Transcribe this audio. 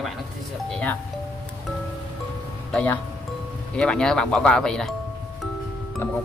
Các bạn nó sẽ vậy nha. Đây nha. Thì các bạn nhớ các bạn bỏ vào vậy này là một con.